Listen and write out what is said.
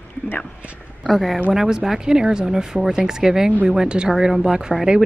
No. Okay, when I was back in Arizona for Thanksgiving, we went to Target on Black Friday. We